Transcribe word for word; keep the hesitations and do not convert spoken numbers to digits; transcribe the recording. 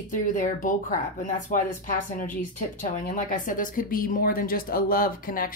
Through their bull crap. And that's why this past energy is tiptoeing. And like I said, this could be more than just a love connection.